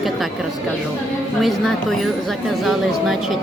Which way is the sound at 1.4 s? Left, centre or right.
Centre.